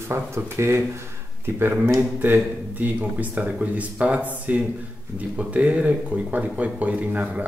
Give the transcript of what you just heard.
Fatto che ti permette di conquistare quegli spazi di potere con i quali poi puoi rinarrare.